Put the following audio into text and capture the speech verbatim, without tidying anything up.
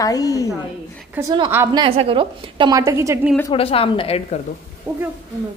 खटाई। सुनो, आप ना ऐसा करो, टमाटर की चटनी में थोड़ा सा आम ऐड कर दो। ओके।